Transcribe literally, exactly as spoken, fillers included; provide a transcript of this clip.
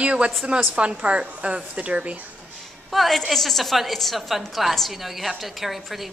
You, what's the most fun part of the Derby? Well, it's, it's just a fun, it's a fun class. You know, you have to carry a pretty